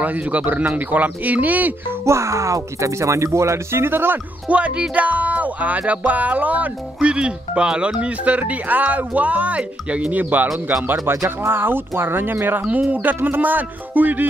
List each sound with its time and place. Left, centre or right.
0.0 s speech: right
2.0 s speech: right
4.5 s speech: right